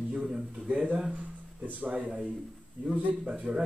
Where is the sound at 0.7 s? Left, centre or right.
Right.